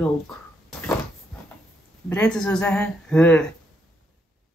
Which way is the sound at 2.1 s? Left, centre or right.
Centre.